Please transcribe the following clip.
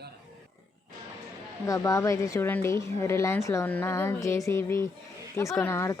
ఇంకా బాబు అయితే చూడండి, రిలయన్స్లో ఉన్న జేసీబీ తీసుకొని ఆడుతూ.